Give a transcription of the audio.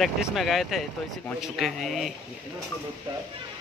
Practice में गए थे तो इसी पहुंच चुके हैं।